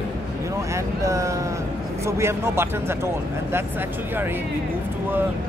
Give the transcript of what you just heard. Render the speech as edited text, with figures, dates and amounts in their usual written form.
You know, and so we have no buttons at all, and that's actually our aim. We move to a